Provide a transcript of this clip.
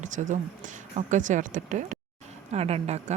പൊടിച്ചതും ഒക്കെ ചേർത്തിട്ട് അട ഉണ്ടാക്കാം.